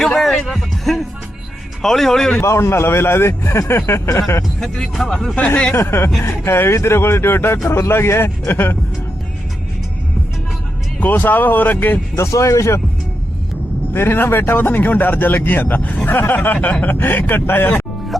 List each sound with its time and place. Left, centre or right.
0.2 s music: centre
1.8 s speech: centre
2.4 s speech: left
4.6 s speech: centre
5.7 s speech: left
11.0 s speech: left
12.1 s speech: left
13.9 s a man's voice: left